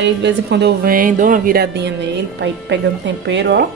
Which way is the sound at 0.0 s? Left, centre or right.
Right.